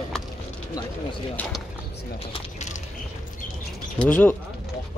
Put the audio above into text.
Өзү.